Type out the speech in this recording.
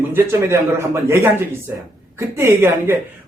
문제점에 대한 걸 한번 얘기한 적이 있어요. 그때 얘기하는 게.